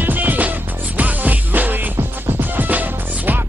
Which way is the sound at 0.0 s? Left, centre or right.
Right.